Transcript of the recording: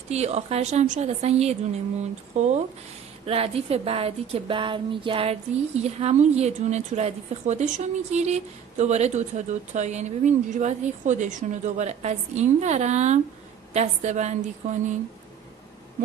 آخرش هم شاید اصلا یه دونه موند. خب ردیف بعدی که برمی‌گردی همون یه دونه تو ردیف خودشو می‌گیری، دوباره دوتا دوتا، یعنی ببین اینجوری باید هی خودشونو دوباره از این ورم دسته بندی کنین.